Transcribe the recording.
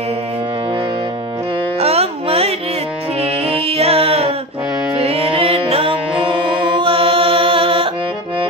अमर थिया फिर न मुआ।